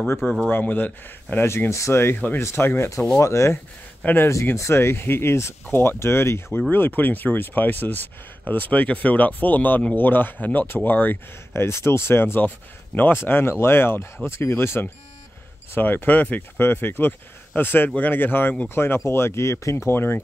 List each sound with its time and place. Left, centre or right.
0.5 s speech: left
1.4 s speech: left
2.1 s speech: left
2.4 s speech: left
3.2 s speech: left
4.0 s speech: left
4.6 s speech: left
7.0 s speech: left
11.5 s speech: left
19.0 s speech: left